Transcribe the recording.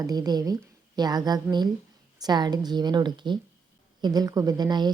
സതീദേവി യാഗാഗ്നിയിൽ ചാടി ജീവനൊടുക്കി. ഇതിൽ കുപിതനായ